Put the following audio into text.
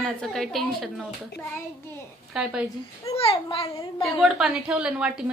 पाण्याचं काही टेन्शन नव्हतं. काय पाहिजे? ते गोड पाणी ठेवलं ना वाटीमध्ये.